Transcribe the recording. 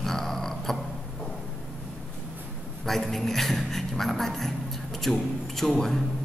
Pop Lightning នេះខ្ញុំបានដាច់ដែរព្យុព្យុហ៎។